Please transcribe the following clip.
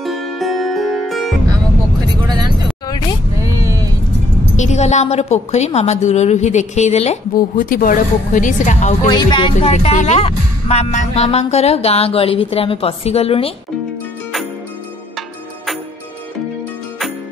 ଆମ ପୋଖରୀ କୋଉଟା ଜାଣିଛୁ? କୋଉଠି? ଏଇଠି ଗଲା ଆମର ପୋଖରୀ, ମାମା ଦୂରରୁ ହିଁ ଦେଖେଇଦେଲେ। ବହୁତ ହି ବଡ ପୋଖରୀ, ସେଟା ଆଉ କେବେ ଭିଡିଓ କରି ଦେଖେଇବି। ମାମାଙ୍କର ଗାଁ ଗଳି ଭିତରେ ଆମେ ପଶିଗଲୁଣି।